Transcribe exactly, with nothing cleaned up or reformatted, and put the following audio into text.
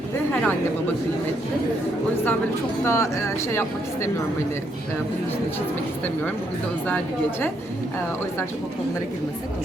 Her anne baba kıymetli. O yüzden böyle çok da e, şey yapmak istemiyorum, hani e, bunun üstüne çizmek istemiyorum. Bugün de özel bir gece. E, O yüzden çok o konulara girmesek.